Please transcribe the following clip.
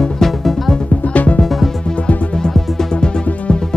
(no speech)